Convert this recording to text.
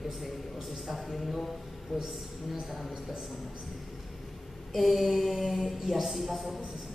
Que os está haciendo pues unas grandes personas. Y así pasó, pues eso.